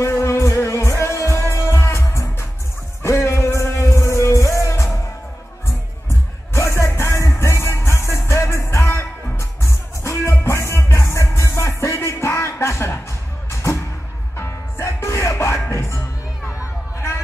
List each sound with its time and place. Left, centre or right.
0.0 s music: left
6.5 s music: left
16.5 s a sound: left